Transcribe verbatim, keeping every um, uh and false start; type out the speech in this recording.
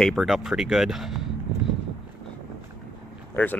Tapered up pretty good. There's